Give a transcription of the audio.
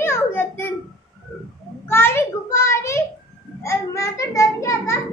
हो गया दिन, काली गुफा आ रही, मैं तो डर गया था।